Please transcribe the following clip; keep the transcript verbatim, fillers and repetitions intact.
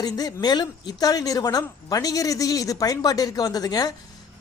அறிந்து மேலும் இத்தாலி நிறுவனம் வணிக ரீதியில் இது பயன்பாட்டிற்கு வந்ததுங்க.